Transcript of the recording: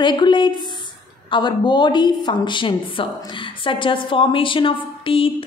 Regulates our body functions such as formation of teeth.